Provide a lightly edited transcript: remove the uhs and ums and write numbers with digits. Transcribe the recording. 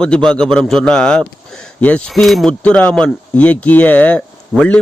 பற்றி பார்க்க போகிறோம் சொன்னால், எஸ்பி முத்துராமன் இயக்கிய வெள்ளி.